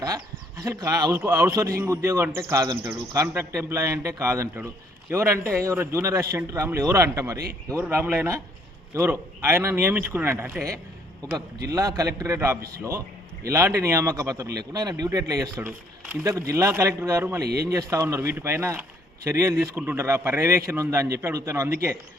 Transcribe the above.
అసలు అవుట్సోర్సింగ్ ఉద్యోగం అంటే కాదంటాడు, కాంట్రాక్ట్ ఎంప్లాయ్ అంటే కాదంటాడు. ఎవరంటే ఎవరో జూనియర్ అసిస్టెంట్ రాములు ఎవరు అంట, మరి ఎవరు రాములైనా ఎవరు ఆయన నియమించుకున్నాడంట. అంటే ఒక జిల్లా కలెక్టరేట్ ఆఫీస్లో ఎలాంటి నియామక పత్రం లేకుండా ఆయన డ్యూటీ ఎట్లా చేస్తాడు? ఇంతకు జిల్లా కలెక్టర్ గారు మళ్ళీ ఏం చేస్తూ ఉన్నారు? వీటిపైన చర్యలు తీసుకుంటుంటారా, పర్యవేక్షణ ఉందా అని చెప్పి అడుగుతాను. అందుకే.